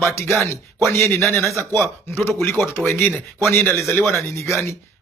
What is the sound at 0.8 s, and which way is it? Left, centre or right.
Speech, left.